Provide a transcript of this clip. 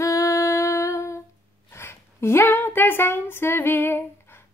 Ja, daar zijn ze weer.